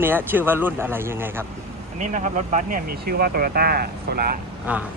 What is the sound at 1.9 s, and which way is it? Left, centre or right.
Speech, right.